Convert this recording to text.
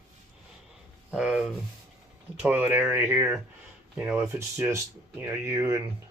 The toilet area here, you know, if it's just, you know, you and